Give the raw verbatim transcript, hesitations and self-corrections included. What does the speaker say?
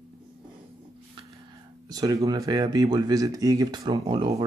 Sorry، الجملة فيها people visit Egypt from all over.